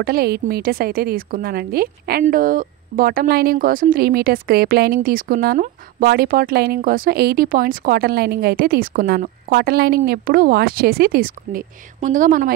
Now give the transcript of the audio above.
Total 8 metres అయితే తీసుకున్నానండి. And bottom lining కోసం 3 metres crepe lining తీసుకున్నాను. Body part lining కోసం 80 points cotton lining అయితే తీసుకున్నాను. కాటన్ లైనింగ్ని ఎప్పుడు వాష్ చేసి తీసుకోండి. ముందుగా మనం